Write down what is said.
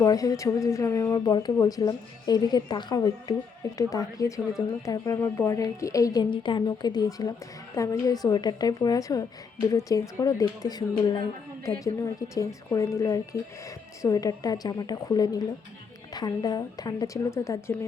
বরের সাথে ছবি তুলছিলাম, আমি আমার বরকে বলছিলাম এইদিকে তাকাও একটু, একটু তাকিয়ে ছবি তোলো। তারপর আমার বর আর কি এই গেঞ্জিটা আমি ওকে দিয়েছিলাম, তা আমি বলছি ওই সোয়েটারটাই পরে আছো, দুটো চেঞ্জ করো, দেখতে সুন্দর লাগবে, তার জন্য আর কি চেঞ্জ করে নিল আর কি, সোয়েটারটা আর জামাটা খুলে নিল। ঠান্ডা ঠান্ডা ছিল তো তার জন্য।